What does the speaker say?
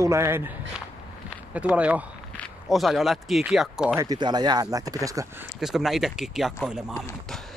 Tuleen. Ja tuolla jo osa jo lätkii kiekkoa heti täällä jäällä, että pitäisikö minä itsekin kiekkoilemaan, mutta.